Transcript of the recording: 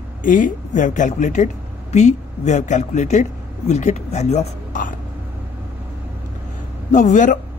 A we have calculated, P we have calculated, we'll get value of R. Now we are